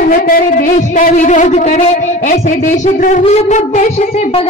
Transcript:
होकर देश का विरोध करे, ऐसे देशद्रोहियों को देश से।